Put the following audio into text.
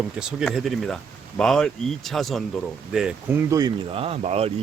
여러분께 소개를 해드립니다. 마을 2차선 도로, 네, 공도입니다. 마을.